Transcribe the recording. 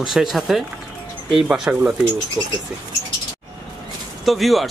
সেই সাথে এই বাসাগুলোতে ইউজ করতেছি। তো ভিউয়ার্স,